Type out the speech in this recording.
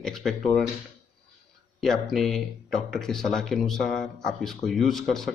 Expectorant. ये अपने doctor की सलाह के अनुसार आप इसको यूज़ कर सकते।